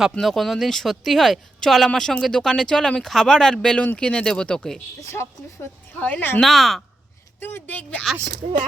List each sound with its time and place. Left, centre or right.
0.2 s speech: centre
6.0 s speech: left
6.4 s speech: centre
7.3 s speech: left